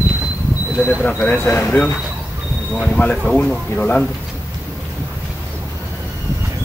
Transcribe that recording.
Él es de transferencia de embrión, es un animal F1, Girolando.